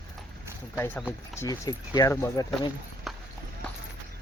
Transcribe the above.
તો ગાઈસ, આપણે જઈએ છીએ ઘેર બગત. તમે.